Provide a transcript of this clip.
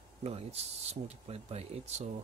No, it's multiplied by 8, so